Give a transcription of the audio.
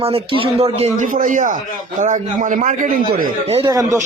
মানে কি সুন্দর গেঞ্জি পরাইয়া তারা মানে মার্কেটিং করে। এই দেখেন।